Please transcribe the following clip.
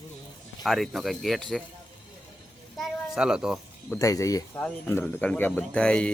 આ રીતનો કંઈક ગેટ છે. ચાલો તો બધાય જઈએ અંદર, કારણ કે આ બધાય.